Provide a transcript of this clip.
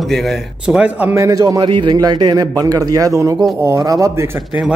दिए गए। So guys अब मैंने जो हमारी रिंग लाइट है इन्हें बंद कर दिया है दोनों को, और अब आप देख सकते हैं।